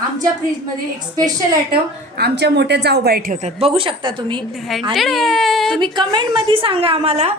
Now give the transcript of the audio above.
आमच्या फ्रीजमध्ये एक स्पेशल आयटम आमच्या मोठ्या जाऊबाई ठेवतात, बघू शकता तुम्ही. आणि तुम्ही कमेंटमध्ये सांगा आम्हाला.